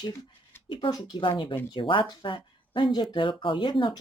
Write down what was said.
I poszukiwanie będzie łatwe, będzie tylko jednocześnie.